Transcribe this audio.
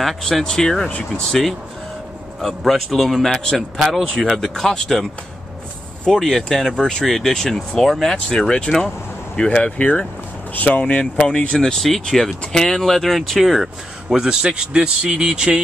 Accents here, as you can see. Brushed aluminum accent pedals. You have the custom 40th anniversary edition floor mats, the original. You have here sewn in ponies in the seats. You have a tan leather interior with a 6-disc CD chain.